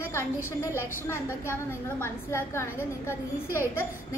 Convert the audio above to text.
കണ്ടീഷന്റെ ലക്ഷണം എന്തൊക്കെയാണെന്ന് നിങ്ങൾ മനസ്സിലാക്കുകയാണെങ്കിൽ നിങ്ങൾക്ക് അത് ഈസി ആയിട്ട്.